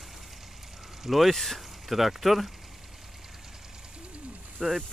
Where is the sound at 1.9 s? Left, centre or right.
Centre.